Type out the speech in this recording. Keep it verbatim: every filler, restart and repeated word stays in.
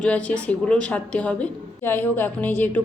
আছে সেগুলোও সারতে হবে। যাই হোক, এখন এই যে একটু।